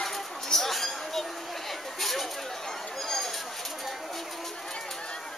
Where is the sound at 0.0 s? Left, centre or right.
Centre.